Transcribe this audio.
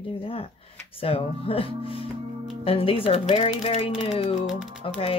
Do that. So, and these are very, very new, okay?